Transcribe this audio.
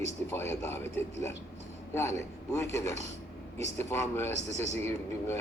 İstifaya davet ettiler. Yani bu ülkede istifa müessesesi gibi bir